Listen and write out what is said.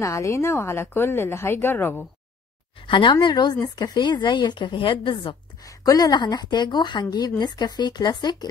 علينا وعلى كل اللي هيجربه. هنعمل روز نسكافيه زي الكافيهات بالظبط. كل اللي هنحتاجه هنجيب نسكافيه كلاسيك.